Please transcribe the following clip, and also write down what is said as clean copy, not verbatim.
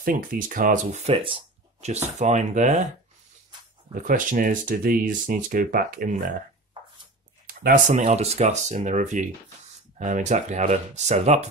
Think these cards will fit just fine there. The question is, do these need to go back in there? That's something I'll discuss in the review, exactly how to set it up.